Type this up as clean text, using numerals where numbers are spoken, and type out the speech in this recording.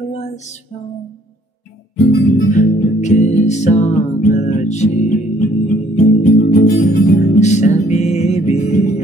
Was wrong. The kiss on the cheek sent me.